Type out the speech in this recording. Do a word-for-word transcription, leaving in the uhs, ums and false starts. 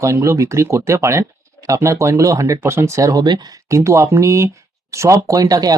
কয়েনগুলো বিক্রি করতে পারেন। আপনার কয়েনগুলো hundred percent share হবে, কিন্তু আপনি সব কয়েনটাকে।